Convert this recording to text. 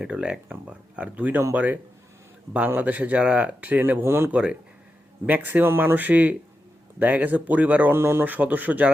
এটা হলো এক নম্বর। আর দুই নম্বরে, বাংলাদেশে যারা ট্রেনে ভ্রমণ করে ম্যাক্সিমাম মানুষই দেখা গেছে পরিবারের অন্য অন্য সদস্য যারা।